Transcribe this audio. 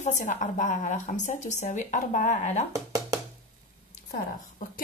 0.4 على 5 تساوي 4 على فراغ.